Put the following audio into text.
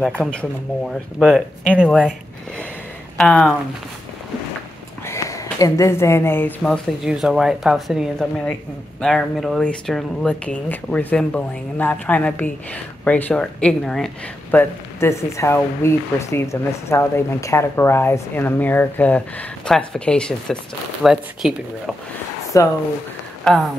That comes from the Moors. But anyway, in this day and age, mostly Jews are white, Palestinians are Middle Eastern looking, resembling. Not trying to be racial or ignorant, but this is how we perceive them. This is how they've been categorized in America classification system. Let's keep it real. So,